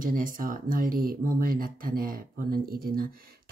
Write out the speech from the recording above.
전에서 널리 몸을 나타내 보는 일에는.